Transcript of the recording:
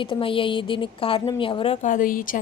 అయ్యాయి. దీనికి కారణం ఎవరో కాదు, ఈ.